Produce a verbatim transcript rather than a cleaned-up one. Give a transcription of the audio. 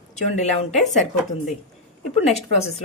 చూడండి, ఇలా ఉంటే సరిపోతుంది. ఇప్పుడు నెక్స్ట్ ప్రాసెస్లో.